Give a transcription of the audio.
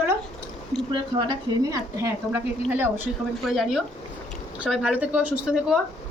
চলো দুপুরের খাওয়াটা খেয়ে নিই। আর হ্যাঁ, তোমরা কে কী খেলে অবশ্যই কমেন্ট করে জানিও। সবাই ভালো থেকো, সুস্থ থেকো।